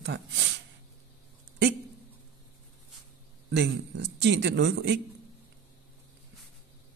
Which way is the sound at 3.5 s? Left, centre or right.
Right.